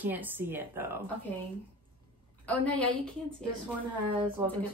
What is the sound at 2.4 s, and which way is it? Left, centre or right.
Speech, centre.